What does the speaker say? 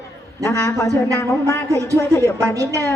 นะคะ ขอเชิญนางนพมาศช่วยขยับมานิดนึง